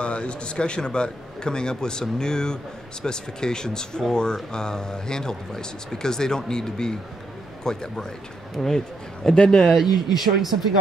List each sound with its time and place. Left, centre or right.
0.0 s a man's voice: left
9.8 s speech: centre